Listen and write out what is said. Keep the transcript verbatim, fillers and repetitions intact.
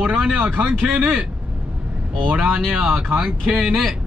オラには関係ねえ。オラには関係ねえ。